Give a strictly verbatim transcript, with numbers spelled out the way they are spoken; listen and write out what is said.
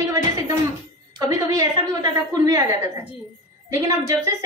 की वजह से एकदम कभी कभी ऐसा भी होता था खून भी आ जाता था। जी। लेकिन अब जब से।